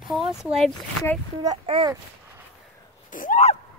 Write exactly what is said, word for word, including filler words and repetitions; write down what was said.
Paul slammed straight through the earth.